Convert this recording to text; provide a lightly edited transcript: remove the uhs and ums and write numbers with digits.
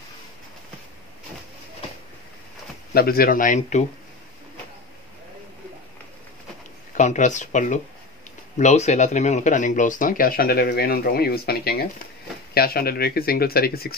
0092 contrast பல்லு. Blouse எல்லாத்துலேயுமே உங்களுக்கு ரன்னிங் ப்ளவுஸ் தான். Cash on delivery வேணுன்றவங்க யூஸ் பண்ணிக்கோங்க. கேஷ் ஆன் டெலிவரிக்கு சிங்கிள் சாரிக்கு 6.